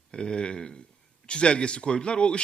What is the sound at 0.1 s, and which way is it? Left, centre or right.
A man's voice, left.